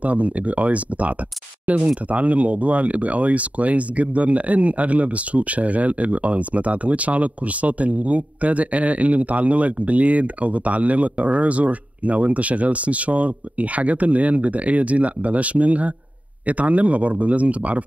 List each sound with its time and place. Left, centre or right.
0.0 s speech: right